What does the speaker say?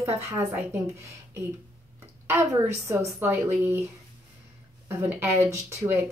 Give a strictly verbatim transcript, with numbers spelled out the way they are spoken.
F F has, I think, a ever so slightly of an edge to it.